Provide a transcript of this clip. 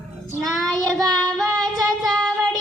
नायगावाच्या चावडी.